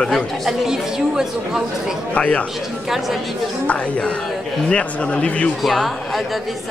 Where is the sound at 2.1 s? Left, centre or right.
Centre.